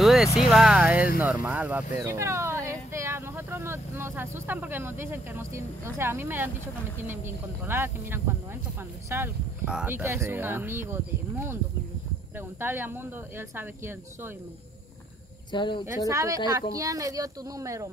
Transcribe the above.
Tú decís, va, es normal, va, pero... Sí, pero a nosotros nos asustan porque nos dicen que nos tienen, o sea, a mí me han dicho que me tienen bien controlada, que miran cuando entro, cuando salgo. Ah, y que es un amigo de Mundo, me dijo. Preguntarle a Mundo, él sabe quién soy, me dijo. Él sabe a quién le dio tu número.